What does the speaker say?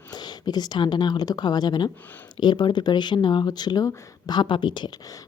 Because ঠান্ডা না হলে তো খাওয়া যাবে না। এরপরে প্রিপারেশন নেওয়া হচ্ছিলো ভাপা পিঠের।